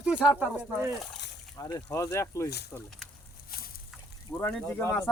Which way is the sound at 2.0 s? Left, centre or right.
Left.